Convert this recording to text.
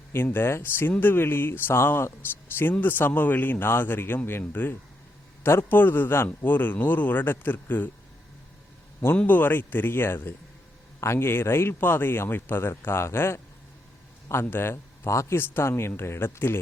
இந்த சிந்து சமவெளி நாகரிகம் என்று தற்பொழுதுதான் ஒரு 100 வருடத்திற்கு முன்பு வரை தெரியாது. அங்கே ரயில் பாதை அமைப்பதற்காக அந்த பாகிஸ்தான் என்ற இடத்திலே.